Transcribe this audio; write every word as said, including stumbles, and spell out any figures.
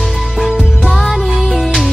Money.